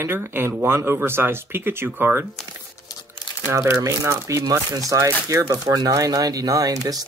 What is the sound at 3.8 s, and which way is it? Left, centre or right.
Speech, right.